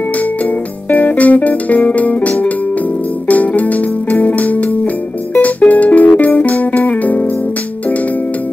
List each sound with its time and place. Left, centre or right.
0.8 s music: left